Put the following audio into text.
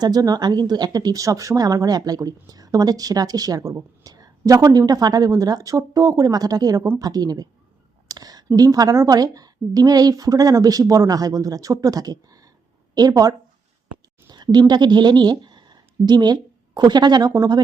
তার জন্য আমি কিন্তু একটা টিপস সবসময় আমার ঘরে অ্যাপ্লাই করি, তোমাদের সেটা আজকে শেয়ার করব। যখন ডিমটা ফাটাবে বন্ধুরা, ছোট্ট করে মাথাটাকে এরকম ফাটিয়ে নেবে। ডিম ফাটানোর পরে ডিমের এই ফুটোটা যেন বেশি বড় না হয় বন্ধুরা, ছোট্ট থাকে। এরপর ডিমটাকে ঢেলে নিয়ে ডিমের খোসাটা যেন কোনোভাবে